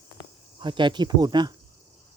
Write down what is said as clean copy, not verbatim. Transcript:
เข้าใจที่พูดนะ